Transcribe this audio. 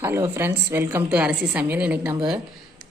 Hello friends, welcome to Arasi சமையல். இன்றைக்கி நம்ம